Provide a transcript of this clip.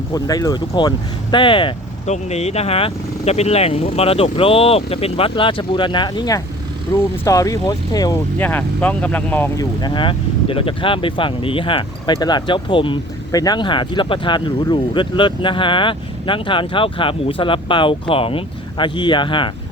คนได้เลยทุกคน แต่ตรงนี้นะฮะจะเป็นแหล่งมรดกโลก จะเป็นวัดราชบูรณะนี่ไง Room Story Hostel เนี่ยฮะกล้องกำลังมองอยู่นะฮะ เดี๋ยวเราจะข้ามไปฝั่งนี้ฮะ ไปตลาดเจ้าพรมไปนั่งหาที่รับประทานหรูๆเลิศๆนะฮะ นั่งทานข้าวขาหมูซาลาเปาของอาเฮียฮะ